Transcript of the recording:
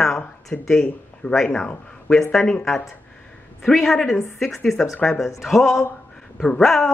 Now, today, right now, we are standing at 360 subscribers. Tall, proud.